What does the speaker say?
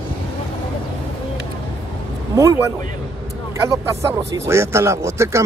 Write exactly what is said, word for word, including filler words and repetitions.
Muy bueno. El caldo está sabrosísimo. Oye, hasta la voz te cambió.